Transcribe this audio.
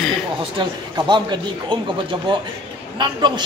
Hostel ka bam ka dih ka um kaba jaboh. Nadong.